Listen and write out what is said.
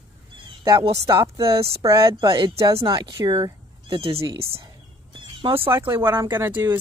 That will stop the spread, but it does not cure the disease. Most likely what I'm going to do is